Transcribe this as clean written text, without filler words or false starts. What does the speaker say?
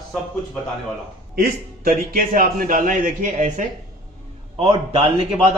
सब कुछ बताने वाला हूँ। इस तरीके से आपने डालना है, देखिए ऐसे, और डालने के बाद।